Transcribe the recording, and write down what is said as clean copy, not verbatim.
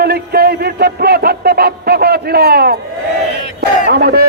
লীগকে এই বীরচট্টলা ছাড়তে বাধ্য করেছিলাম। আমাদের।